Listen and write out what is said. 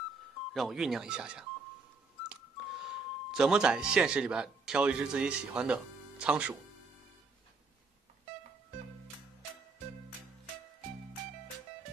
让我酝酿一下下。怎么在现实里边挑一只自己喜欢的仓鼠？